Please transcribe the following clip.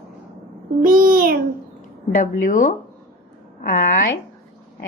Bean. W I.